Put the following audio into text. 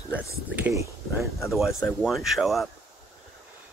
That's the key, right? Otherwise they won't show up.